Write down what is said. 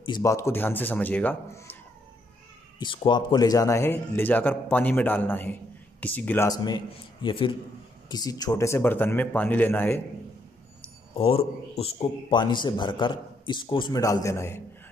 इस बात को ध्यान से समझिएगा। इसको आपको ले जाना है, ले जाकर पानी में डालना है। किसी गिलास में या फिर किसी छोटे से बर्तन में पानी लेना है और उसको पानी से भरकर इसको उसमें डाल देना है।